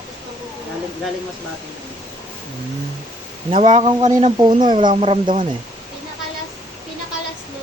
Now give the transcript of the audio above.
Galing Masbate. Hinawakan ko kanina ng puno eh. Wala akong maramdaman eh. Pinakalas.